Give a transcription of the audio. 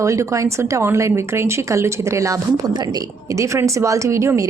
Old coins ఉంటే online విక్రయించి కళ్ళు చెదిరే లాభం పొందండి. ఇది ఫ్రెండ్స్ ఇవాల్టి వీడియో. మీరు